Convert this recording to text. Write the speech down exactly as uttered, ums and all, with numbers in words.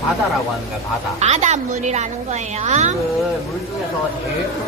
바다라고 하는 거야, 바다. 바닷물이라는 거예요. 그 물 중에서 제일 큰.